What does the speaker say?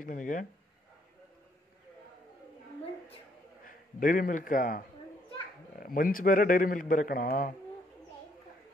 ನಿನಗೆ? Dairy Milkha? Munch ಬೇರೆ, dairy milk ಬೇರೆ ಕಣ.